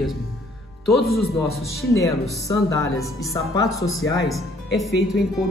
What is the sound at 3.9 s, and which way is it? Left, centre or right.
A man's voice, centre.